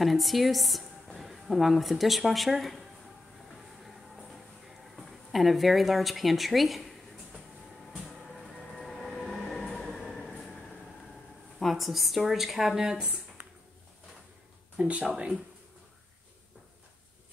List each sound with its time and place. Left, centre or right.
0.0 s a woman's voice: centre
3.8 s a sound: centre
7.9 s train: centre
11.6 s speech: centre
14.8 s speech: right